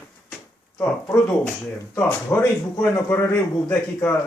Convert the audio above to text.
Так, продовжуємо. Так, горить, буквально перерив був декілька.